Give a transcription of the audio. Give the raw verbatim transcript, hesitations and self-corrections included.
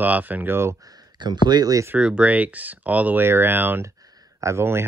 Off and go completely through brakes all the way around. I've only